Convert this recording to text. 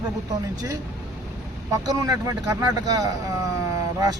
ప్రభుత్వం నుంచి పక్కన ఉన్నటువంటి కర్ణాటక రాష్ట్ర.